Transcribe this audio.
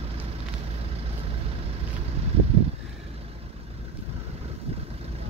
(no speech)